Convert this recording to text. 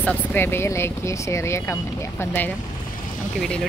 Subscribe ചെയ്യുക, like ചെയ്യുക, share ചെയ്യുക, കമൻറ്റ് ചെയ്യുക. അപ്പോൾ എന്തായാലും നമുക്ക് വീഡിയോയിലോട്ട്.